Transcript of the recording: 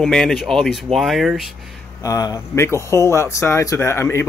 Manage all these wires, make a hole outside so that I'm able